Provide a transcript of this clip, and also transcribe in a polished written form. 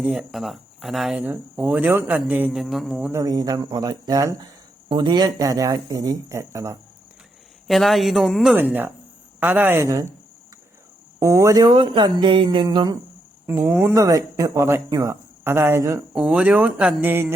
എത്ര? അതായത് ഓരോ സംഖ്യയിൽ നിന്നും 3 വീതം കുറച്ചാൽ പുതിയ ശരാശരി എത്ര? എന്നാൽ ഇതൊന്നുമില്ല. അതായത് ഓരോ സംഖ്യയിൽ നിന്നും 3 വെച്ച് കുറയ്ക്കുക. അതായത് ഓരോ സംഖ്യയിൽ.